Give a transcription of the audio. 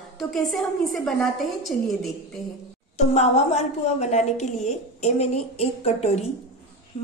तो कैसे हम इसे बनाते हैं, चलिए देखते हैं। तो मावा मालपुआ बनाने के लिए ये मैंने एक कटोरी।